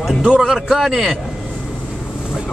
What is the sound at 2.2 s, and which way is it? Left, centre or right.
Boat, centre.